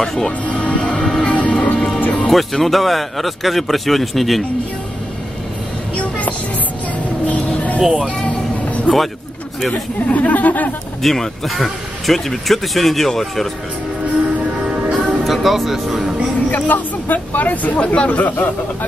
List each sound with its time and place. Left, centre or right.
0.0 s speech: centre
0.5 s music: left
0.9 s music: centre
1.2 s music: left
2.2 s speech: centre
5.9 s a sound: left
7.2 s music: left
8.9 s speech: left
10.0 s speech: left
11.0 s speech: centre
14.7 s music: centre
15.2 s speech: centre
16.4 s speech: left
17.7 s speech: left